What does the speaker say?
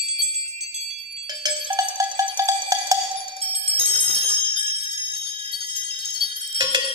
(no speech)